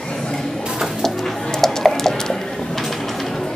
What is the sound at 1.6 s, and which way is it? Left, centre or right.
Bird, centre.